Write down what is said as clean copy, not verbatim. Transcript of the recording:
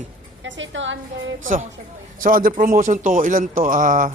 Kasi ito under promotion po ito. So under promotion to, ilan to?